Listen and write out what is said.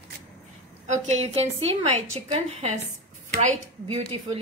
Okay, you can see my chicken has fried beautifully.